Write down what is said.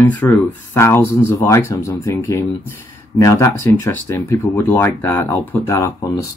Through thousands of items, I'm thinking, now that's interesting, people would like that, I'll put that up on the